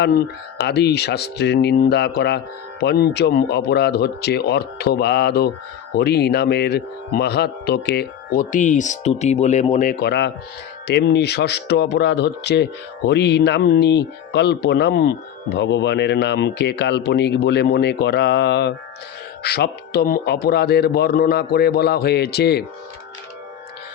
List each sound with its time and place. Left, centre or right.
0.6 s a man's voice: left